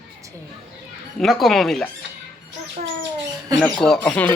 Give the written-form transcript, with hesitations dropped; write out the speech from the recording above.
नको मम्मीला, नको.